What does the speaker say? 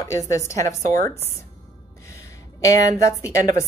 Is this Ten of Swords. And that's the end of a